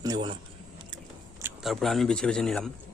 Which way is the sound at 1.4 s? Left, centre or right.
Centre.